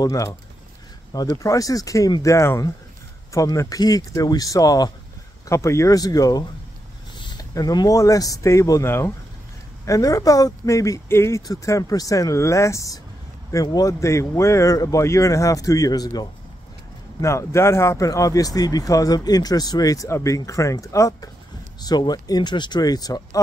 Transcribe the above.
Now the prices came down from the peak that we saw a couple of years ago, and they're more or less stable now. And they're about maybe 8 to 10% less than what they were about a year and a half, 2 years ago. Now that happened obviously because of interest rates are being cranked up. So when interest rates are